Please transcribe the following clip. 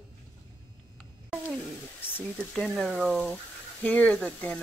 Hey, see the dinner roll, hear the dinner.